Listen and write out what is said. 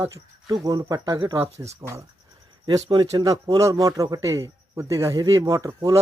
చుట్టూ గోను పట్టాకి డ్రాప్స్ వేసుకోవాలి. వేసుకొని చిన్న కూలర్ మోటార్ ఒకటి, కొద్దిగా హెవీ మోటార్,